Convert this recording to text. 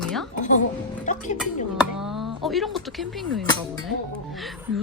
딱 캠핑용인데. 아, 이런 것도 캠핑용인가 보네.